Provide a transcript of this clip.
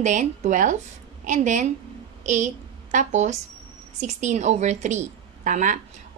Then, 12, and then 8, tapos 16 over 3. Tama?